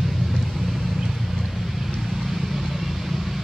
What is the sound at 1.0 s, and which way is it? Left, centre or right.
Vehicle, centre.